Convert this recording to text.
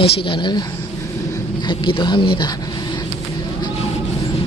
시간을 갖기도 합니다.